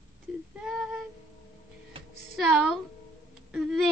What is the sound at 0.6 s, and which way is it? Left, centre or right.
Child singing, centre.